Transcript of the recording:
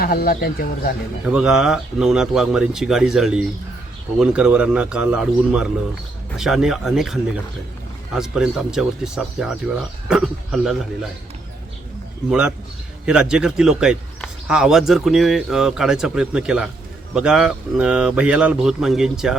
हल्ला त्यांच्यावर झालेला आहे. हे बघा, नवनाथ वाघमारेंची गाडी जळली, पवन करवरांना काल अडवून मारलं, अशा अनेक अनेक हल्ले घडत आहेत. आजपर्यंत आमच्यावरती 7 ते 8 वेळा हल्ला झालेला आहे. मुळात हे राज्यकर्ती लोक आहेत. हा आवाज जर कोणी काढायचा प्रयत्न केला, बघा, भैयालाल भोतमांगेंच्या.